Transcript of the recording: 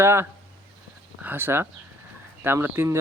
হাসা। তা আমরা তিনজন।